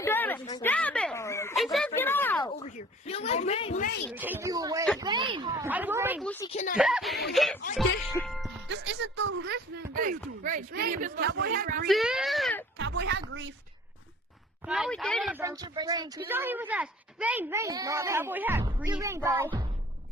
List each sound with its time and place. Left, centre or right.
0.0 s a sound: centre
2.4 s speech: left
4.1 s speech: centre
6.5 s speech: left
6.8 s a child's voice: centre
8.6 s speech: right
11.9 s a child's voice: centre
12.7 s speech: right
14.7 s a child's voice: centre
15.4 s speech: centre